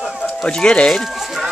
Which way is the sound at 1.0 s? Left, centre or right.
Centre.